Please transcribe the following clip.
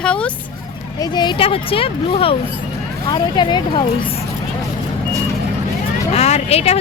House, এই যে এইটা হচ্ছে ব্লু হাউস, আর ওইটা রেড হাউস, আর এইটা।